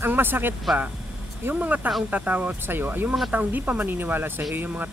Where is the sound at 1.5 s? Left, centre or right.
Right.